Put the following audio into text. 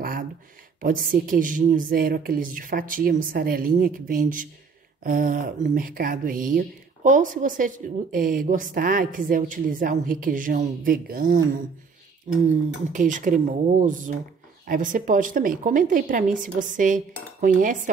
Pode ser queijinho zero, aqueles de fatia, mussarelinha que vende no mercado aí. Ou se você gostar e quiser utilizar um requeijão vegano, um queijo cremoso, aí você pode também. Comenta aí pra mim se você conhece.